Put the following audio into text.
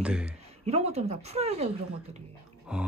네. 이런 것들은 다 풀어야 되는 그런 것들이에요.